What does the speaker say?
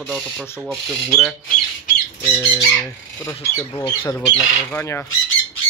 Podobało, to proszę łapkę w górę. Troszeczkę było przerwy od nagrywania.